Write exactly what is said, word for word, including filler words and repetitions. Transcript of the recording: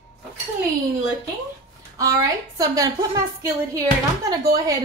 Clean looking. All right, so I'm gonna put my skillet here and I'm gonna go ahead.